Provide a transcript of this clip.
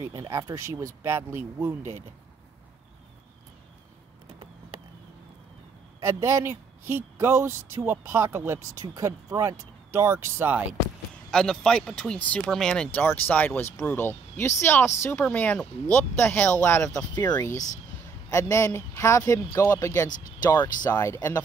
Treatment after she was badly wounded. And then he goes to Apokalips to confront Darkseid. And the fight between Superman and Darkseid was brutal. You saw Superman whoop the hell out of the Furies, and then have him go up against Darkseid. And the